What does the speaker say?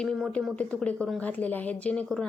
मी मोठे मोठे तुकडे करून घातलेले आहेत, जेणेकरून.